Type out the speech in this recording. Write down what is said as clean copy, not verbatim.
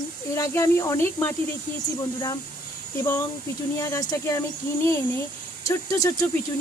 এর আগে আমি অনেক মাটি দেখিয়েছি বন্ধুরা, এবং পিটুনিয়া গাছটাকে আমি কিনে এনে ছোট্ট ছোট্ট পিটুনিয়া।